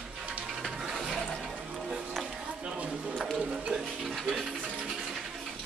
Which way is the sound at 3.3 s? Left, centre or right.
Centre.